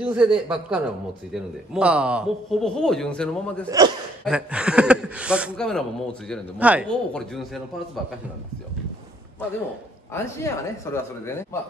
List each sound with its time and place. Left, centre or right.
0.0 s speech: centre
3.6 s a man's voice: centre
10.1 s speech: centre